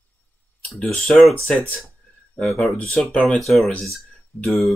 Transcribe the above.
The third set, the third parameter is the